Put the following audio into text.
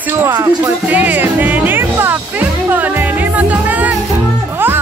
אחותי, הם נהנים פה, עפים פה, נהנים את אומרת?